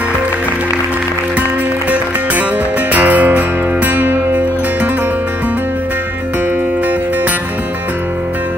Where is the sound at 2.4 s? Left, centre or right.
Right.